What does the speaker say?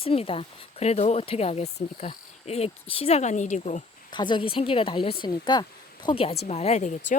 습니다. 그래도 어떻게 하겠습니까? 이게 시작한 일이고 가족이 생기가 달렸으니까 포기하지 말아야 되겠죠.